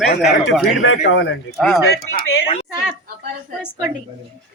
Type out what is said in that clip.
Correct feedback కావాలండి. Sir, పోసుకోండి.